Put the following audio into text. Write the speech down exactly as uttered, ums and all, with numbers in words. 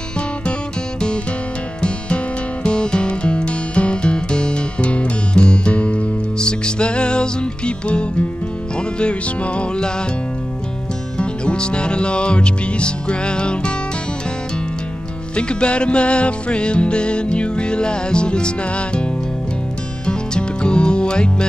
Six thousand people on a very small lot. You know it's not a large piece of ground. Think about it, my friend, and you realize that it's not a typical white man.